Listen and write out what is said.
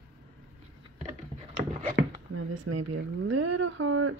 Now this may be a little hard.